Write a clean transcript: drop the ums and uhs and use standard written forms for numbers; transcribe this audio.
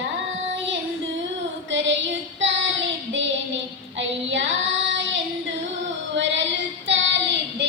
ಎಂದು ಕರೆಯುತ್ತಲಿದ್ದೇನೆ, ಅಯ್ಯ ಎಂದು ಹೊರಳುತ್ತಲಿದ್ದೇನೆ.